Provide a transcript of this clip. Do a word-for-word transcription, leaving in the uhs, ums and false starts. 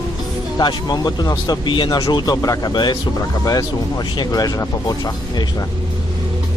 Taśmą, bo tu non stop bije na żółto, brak A B S-u, brak A B S-u. O, śnieg leży na poboczach, nieźle.